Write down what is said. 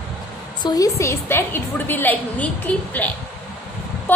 So he says that it would be like neatly planned.